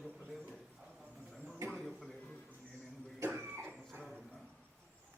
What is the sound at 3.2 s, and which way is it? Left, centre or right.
Cough, right.